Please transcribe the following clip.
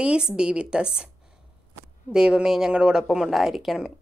Please be with us. ദൈവമേ, ഞങ്ങളോടൊപ്പം ഉണ്ടായിരിക്കണമേ.